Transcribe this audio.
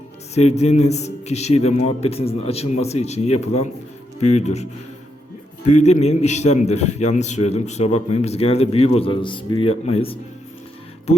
Sevdiğiniz kişiyle muhabbetinizin açılması için yapılan büyüdür. Büyü demeyelim, işlemdir. Yanlış söyledim, kusura bakmayın. Biz genelde büyü bozarız, büyü yapmayız. Bu